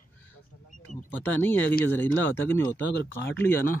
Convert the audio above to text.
तो पता नहीं है कि ये जहरीला होता है कि नहीं होता। अगर काट लिया ना।